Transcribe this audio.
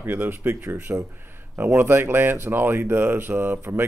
Of those pictures. So I want to thank Lance and all he does for making.